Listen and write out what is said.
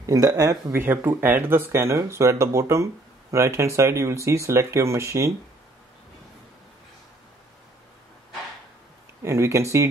In the app we have to add the scanner. So at the bottom right hand side you will see select your machine, and we can see